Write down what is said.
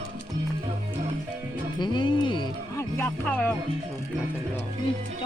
อืม อยากเข้าเลย มากันรอ